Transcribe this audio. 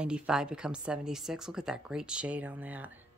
95 becomes 76. Look at that great shade on that.